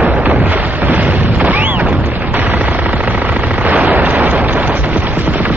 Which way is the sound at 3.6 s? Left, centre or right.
Right.